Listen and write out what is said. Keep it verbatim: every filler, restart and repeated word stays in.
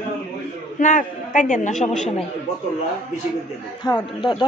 না, কাঁদেন না, সমস্যা নাই। বোতলটা বেশি করে দিয়ে দেবো। হ্যাঁ।